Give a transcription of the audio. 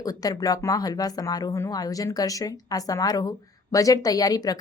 ઉત્તર બ્લોકમાં હલવા સમારોહનું આયોજન કરશે. આ સમારોહ બજેટ તૈયારી.